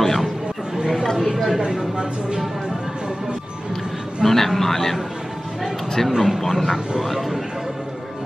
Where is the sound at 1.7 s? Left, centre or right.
Right.